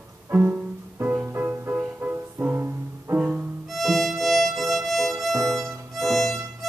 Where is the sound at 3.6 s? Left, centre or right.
Centre.